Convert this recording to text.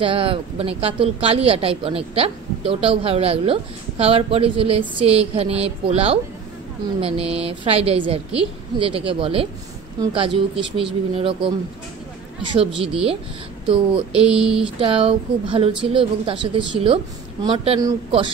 মানে কাতল কালিয়া টাইপ অনেকটা, তো ওটাও ভালো লাগলো। খাওয়ার পরে চলে এসছে এখানে পোলাও, মানে ফ্রাইড রাইস আর কি যেটাকে বলে, কাজু কিশমিশ বিভিন্ন রকম সবজি দিয়ে। তো এইটাও খুব ভালো ছিল এবং তার সাথে ছিল মটন কষা।